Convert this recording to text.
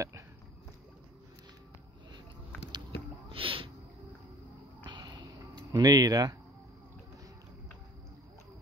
นี่นะ